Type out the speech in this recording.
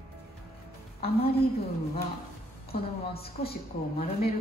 余り分はこのまま少しこう丸める。